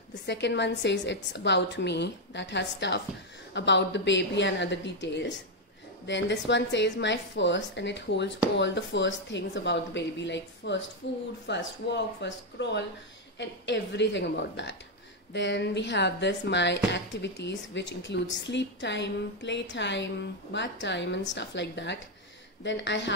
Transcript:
The second one says it's about me, that has stuff about the baby and other details. Then this one says my first, and it holds all the first things about the baby, like first food, first walk, first crawl, and everything about that. Then we have this my activities, which includes sleep time, play time, bath time, and stuff like that. Then I have